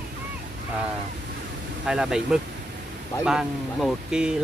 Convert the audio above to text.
Hay là bảy mực bằng một cái.